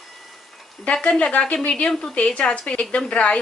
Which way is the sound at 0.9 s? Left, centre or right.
Left.